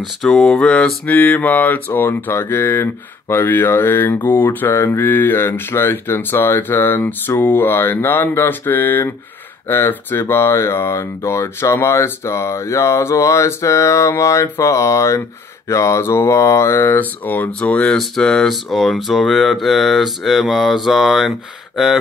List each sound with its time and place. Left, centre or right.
0.2 s speech: centre
0.6 s mantra: centre
1.1 s speech: left
16.0 s speech: left
16.9 s speech: left
17.5 s speech: centre